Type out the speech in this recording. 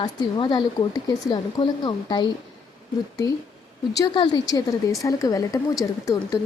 ఆస్తి వివాదాలు, కోర్టు కేసులు అనుకూలంగా ఉంటాయి. వృత్తి ఉద్యోగాల రీత్యా ఇతర దేశాలకు వెళ్ళటము జరుగుతూ ఉంటుంది.